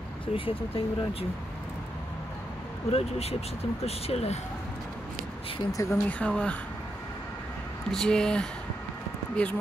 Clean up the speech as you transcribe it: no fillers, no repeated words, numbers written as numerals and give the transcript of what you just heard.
Który się tutaj urodził. Urodził się przy tym kościele świętego Michała, gdzie.